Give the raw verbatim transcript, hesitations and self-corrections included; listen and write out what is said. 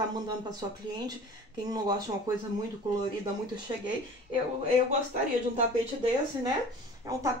Mandando pra sua cliente. Quem não gosta de uma coisa muito colorida, muito cheguei, eu, eu gostaria de um tapete desse, né? É um tapete.